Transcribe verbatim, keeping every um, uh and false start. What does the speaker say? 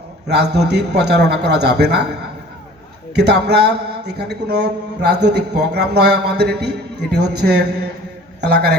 রাজনৈতিক প্রচারণা করা যাবে না। কিন্তু আমরা এখানে কোনো রাজনৈতিক প্রোগ্রাম নয় আমাদের এটি, এটি হচ্ছে এলাকার।